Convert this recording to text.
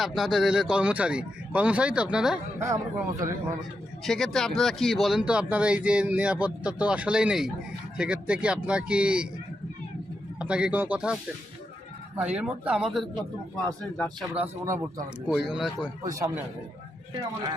আপনাদের রেলের কর্মচারী তো আপনারা? হ্যাঁ, আমরা কর্মচারী। সেক্ষেত্রে আপনারা কি বলেন তো, আপনারা এই যে নিরাপত্তা তো আসলেই নেই, সেক্ষেত্রে কি আপনার কি কোনো কথা আছে? না, এর মধ্যে আমাদের কর্তৃপক্ষ আছে, গার্ড সাহেবরা আছে, ওনারা বলতে পারবে। কই ওনারা কই? ওই সামনে আছে।